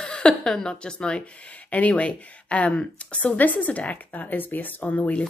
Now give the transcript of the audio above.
Not just now. Anyway, so this is a deck that is based on the Wheel of